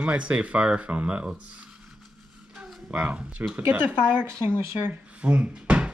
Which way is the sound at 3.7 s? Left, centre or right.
Right.